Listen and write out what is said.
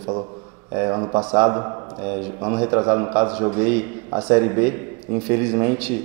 Falou, ano passado, ano retrasado no caso, joguei a Série B. Infelizmente,